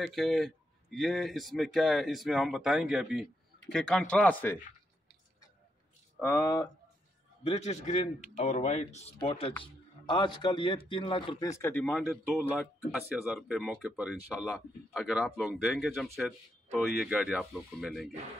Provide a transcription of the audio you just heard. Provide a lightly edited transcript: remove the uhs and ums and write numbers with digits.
कि ये इसमें क्या है, इसमें हम बताएंगे अभी कि कंट्रास्ट है ब्रिटिश ग्रीन और वाइट स्पोर्टेज। आजकल ये 3 लाख रुपए इसका डिमांड है, 2,80,000 रुपये मौके पर इंशाल्लाह अगर आप लोग देंगे जमशेद तो ये गाड़ी आप लोग को मिलेंगी।